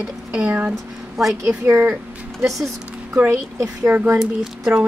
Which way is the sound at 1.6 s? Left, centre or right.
Right.